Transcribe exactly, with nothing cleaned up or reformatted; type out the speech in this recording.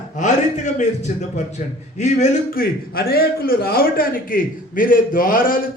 ఆ రీతిగా మీరు సిద్ధపరచండి. ఈ వెలుగుకి అనేకులు రావటానికి మీరే ద్వారాలు.